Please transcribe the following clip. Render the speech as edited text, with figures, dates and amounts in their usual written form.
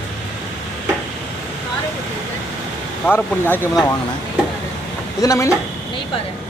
காரப்பொடி ஞாயிற்றுக்கிழமை தான் வாங்கினேன். இது என்ன மீன்? நெய்ப்பாறை.